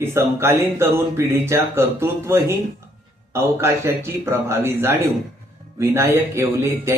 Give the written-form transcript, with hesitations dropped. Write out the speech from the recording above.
की समकालीन तरुण पिढीच्या कर्तृत्वहीन अवकाशाची प्रभावी जाणीव विनायक येवले.